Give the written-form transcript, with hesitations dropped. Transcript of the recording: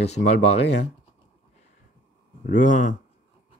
C'est mal barré, hein. Le 1.